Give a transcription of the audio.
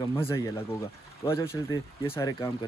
मज़ा ही अलग होगा। तो आ जाओ चलते ये सारे काम कर।